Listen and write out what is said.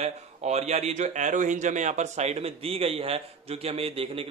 और यार ये जो एरो हिंज हमें यहाँ पर साइड में दी गई है जो कि हमें देखने के